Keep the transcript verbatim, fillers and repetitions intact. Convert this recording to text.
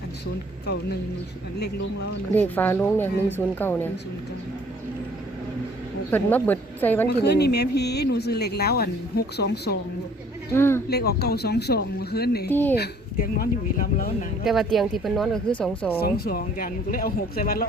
อันศูนย์เก้าหนึ่งอันเลขลงแล้ว เลขฟ้าโลงเนี่ยหนึ่งศูนย์เก้าเนี่ย ศูนย์เก้า เพิ่นมาเบิดใส่วัน เมื่อ ที่หนึ่ง คืนนี่แม่พี่หนูซื้อเลขแล้วอันหกสองสอง อืม เลขออกเก้าสองสองเมื่อคืนนี่ ที่ เตียงนอนอยู่วีรัมย์แล้วนะ แต่ว่าเตียงที่เพิ่นนอนก็คือสองสอง สองสองจ้ะหนูก็เลยเอาหกใส่วัดแล้ว